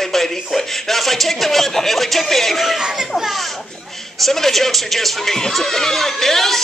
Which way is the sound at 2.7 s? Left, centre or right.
Centre.